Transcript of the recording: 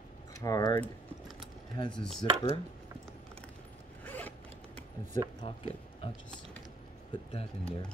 Card has a zipper, a zip pocket. I'll just put that in there.